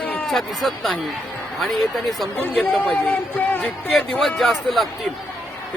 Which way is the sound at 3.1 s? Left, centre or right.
Left.